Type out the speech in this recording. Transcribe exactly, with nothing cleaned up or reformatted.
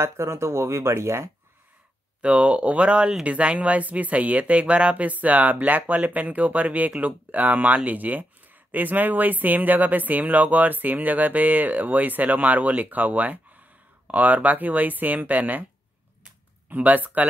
बात करूँ तो वो भी बढ़िया है। तो overall design wise भी सही है। तो एक बार आप इस ब्लैक वाले पेन के ऊपर भी एक लुक मार लीजिए। तो इसमें भी वही सेम जगह पे सेम लोगो और सेम जगह पे वही सेलो मार्वो लिखा हुआ है और बाकी वही सेम पेन है, बस कलर।